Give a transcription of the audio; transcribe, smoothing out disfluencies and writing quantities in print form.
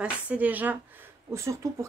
Passé déjà, ou surtout pour